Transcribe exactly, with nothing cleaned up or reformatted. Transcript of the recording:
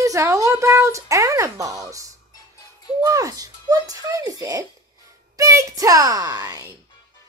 Is all about animals. What? What time is it? Big time!